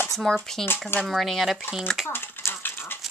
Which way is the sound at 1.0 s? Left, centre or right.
Centre.